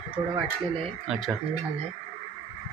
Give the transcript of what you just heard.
थोडं वाटलेलं आहे. झालंय.